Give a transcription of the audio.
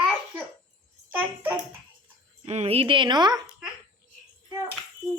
ಇದೇನು?